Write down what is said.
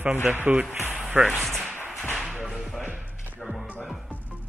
From the hood first. Grab one side. Grab one side.